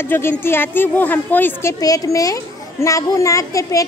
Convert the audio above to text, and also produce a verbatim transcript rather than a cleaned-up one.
जो गिनती आती वो हमको इसके पेट में नागू नाग के पेट।